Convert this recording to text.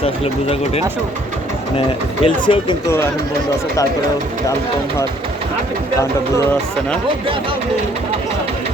আসলে বোঝা কঠিন। মানে এলসিও কিন্তু এখন বন্ধ আছে, তারপরেও দাম কম হওয়ার কারণটা বোঝা যাচ্ছে না।